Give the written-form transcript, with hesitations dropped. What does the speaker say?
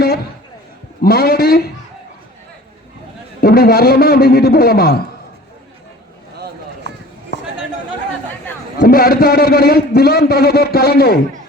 மாவடி எப்படி வரலாமா, அப்படி வீட்டுக்கு போகலாமா? தம்பி அடுத்த ஆர்டர் திவான் பகதூர் கலங்கை.